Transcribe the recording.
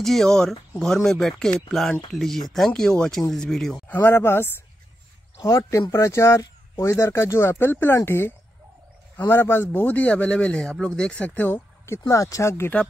लीजिए और घर में बैठ के प्लांट लीजिए। Thank you watching this video. हमारा पास hot temperature weather का जो एप्पल प्लांट है हमारा पास बहुत ही अवेलेबल है। आप लोग देख सकते हो कितना अच्छा गेटअप।